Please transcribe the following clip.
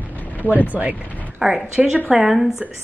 what it's like. All right, change of plans.